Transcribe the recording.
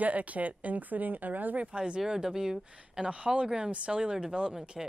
Get a kit, including a Raspberry Pi Zero W and a hologram cellular development kit.